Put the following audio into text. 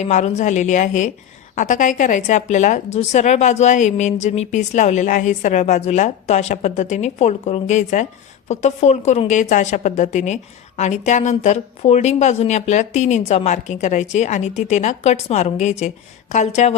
मारून झालेली आहे. आता काय करायचं आहे आपल्याला, जो सरळ बाजू आहे, मेन जे मी पीस लावलेला आहे सरळ बाजूला, तो अशा पद्धतीने फोल्ड करून घ्यायचा आहे. फक्त फोल्ड करून घ्यायचा अशा पद्धतीने. आणि त्यानंतर फोल्डिंग बाजूने आपल्याला 3 इंचा मार्किंग करायची आणि तिथे ना कट्स मारून घ्यायचे खालच्या.